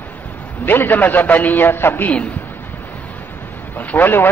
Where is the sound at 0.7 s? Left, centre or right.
Left.